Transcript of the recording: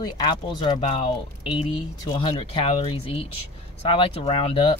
Apples are about 80 to 100 calories each, so I like to round up.